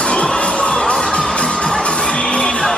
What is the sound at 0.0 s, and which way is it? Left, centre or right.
Music, left.